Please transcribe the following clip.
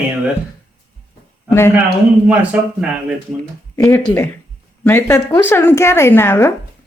હવે હમણાં ઊંઘમાં સપના આવે છે મને. એટલે નહીં તો કુશલ ક્યારેય ના આવે.